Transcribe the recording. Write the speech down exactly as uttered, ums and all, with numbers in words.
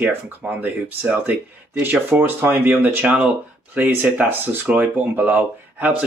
Here from Come On the Hoop Celtic. This is your first time viewing the channel, please hit that subscribe button below. Helps the